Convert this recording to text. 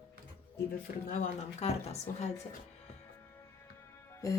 I wyfrunęła nam karta, słuchajcie.